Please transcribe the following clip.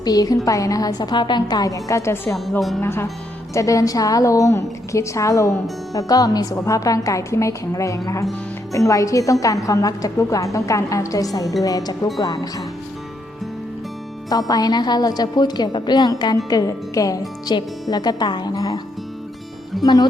ปีขึ้นไปนะคะ สภาพร่างกายเนี่ยก็จะเสื่อมลงนะคะ จะเดินช้าลง คิดช้าลง แล้วก็มีสุขภาพร่างกายที่ไม่แข็งแรงนะคะ เป็นวัยที่ต้องการความรักจากลูกหลานต้องการเอาใจใส่ดูแลจากลูกหลานค่ะ ต่อไปนะคะเราจะพูดเกี่ยวกับเรื่องการเกิดแก่เจ็บแล้วก็ตายนะคะ มนุษย์